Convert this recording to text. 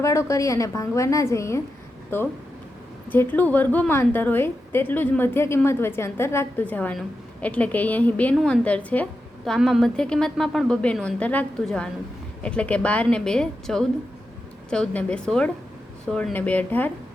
સરવાળો કરી અને ભાંગવા ના જઈએ તો જેટલું વર્ગોમાં અંતર હોય તેટલું જ મધ્ય કિંમત વચ્ચે અંતર રાખતું જવાનું. એટલે કે અહીં 2નું અંતર છે, તો આમાં મધ્ય કિંમતમાં પણ બબેનું અંતર રાખતું જવાનું. એટલે કે 12 ને 2 14, 14 ને 2 16, 16 ને 2 18.